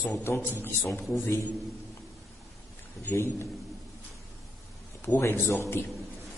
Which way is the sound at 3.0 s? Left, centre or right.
Left.